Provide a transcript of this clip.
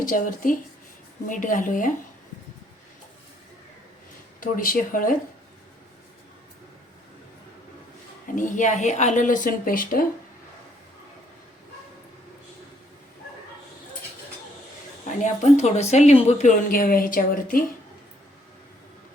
ह्याच्यावरती मीठ घालूया, थोडीशी हळद आणि ही आहे आलं लसूण पेस्ट. आणि आपण थोडंसं लिंबू पिळून घेऊया ह्याच्यावरती.